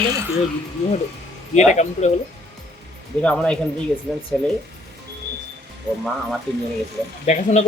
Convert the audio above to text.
বিয়েটা কেমন করে হলো? যেটা আমরা এখান থেকে গেছিলাম, ছেলে ও মা আমার তিনজনে গেছিলাম। দেখাশোনা।